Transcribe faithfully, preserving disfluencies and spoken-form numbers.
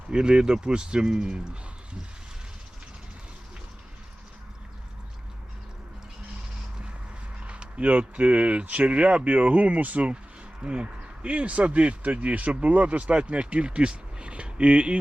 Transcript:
Или, допустим, і от е, черв'я, біогумусу. М, І садить тоді, щоб була достатня кількість і.